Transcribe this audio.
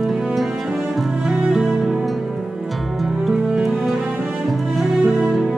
(no speech)